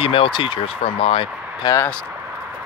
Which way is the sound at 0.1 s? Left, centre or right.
Left.